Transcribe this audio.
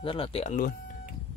Rất là tiện luôn.